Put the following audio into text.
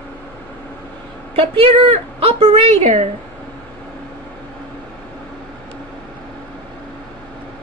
Computer operator.